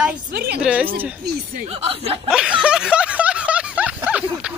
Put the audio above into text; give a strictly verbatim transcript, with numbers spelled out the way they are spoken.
Здрасте.